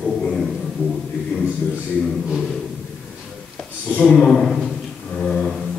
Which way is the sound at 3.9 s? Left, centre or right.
Left.